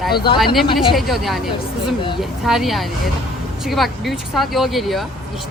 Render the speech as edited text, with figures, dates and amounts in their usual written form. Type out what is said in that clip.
O zaten ama hep Annem bile şey diyordu yani, kızım yeter yani yeter. Çünkü bak 1,5 saat yol geliyor. İşte.